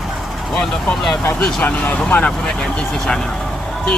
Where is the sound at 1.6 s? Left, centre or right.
Left.